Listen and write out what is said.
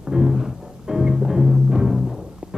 (no speech)